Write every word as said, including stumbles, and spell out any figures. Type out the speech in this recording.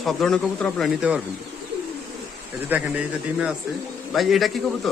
সব ধরনের কবুতর আপনারা নিতে পারবেন। এই যে দেখেন, এই যে ডিমে আছে। ভাই, এটা কি কবুতর?